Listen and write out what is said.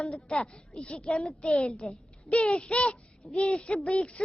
Yanıkta, ışık yanık değildi. Birisi bıyıksız.